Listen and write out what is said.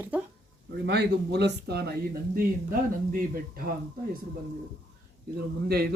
ನೋಡಿಮ್ಮ, ಇದು ಮೂಲಸ್ಥಾನ. ಈ ನಂದಿಯಿಂದ ನಂದಿ ಬೆಟ್ಟ ಅಂತ ಹೆಸರು ಬಂದಿರೋದು. ಇದರ ಮುಂದೆ ಇದು.